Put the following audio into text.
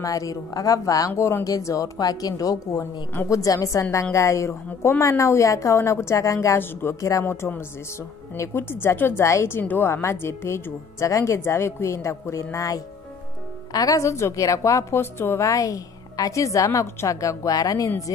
Mariro akabva angorongedzawo twake ndokuoneka. Mukudzamisa ndangariro, mukomana uyu akaona kuti akanga azvigokera moto muziso, nekuti dzacho dzaaiti ndo hama dzepedyo dzakange dzave kuenda kure naye. Akazodzokera kuapostle vaye achizama kutsvaga gwara nenzira.